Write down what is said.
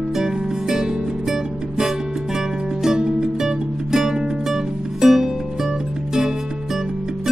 (no speech)